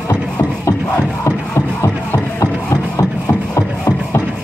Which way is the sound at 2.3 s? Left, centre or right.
Left.